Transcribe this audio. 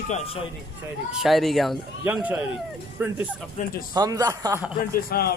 शायरी, शायरी। शायरी क्या? यंग शायरी, apprentice, apprentice. Hamza. Apprentice, हाँ।